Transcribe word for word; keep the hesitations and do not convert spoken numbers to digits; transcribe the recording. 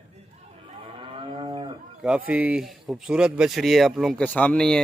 काफ़ी खूबसूरत बछड़ी है, आप लोगों के सामने ही है।